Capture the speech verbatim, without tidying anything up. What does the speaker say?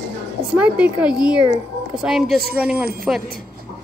This might take a year because I am just running on foot.